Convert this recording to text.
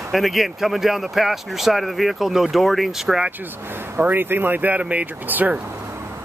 And again, coming down the passenger side of the vehicle, no door dings, scratches, or anything like that, a major concern.